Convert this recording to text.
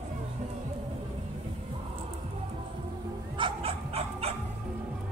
(no speech)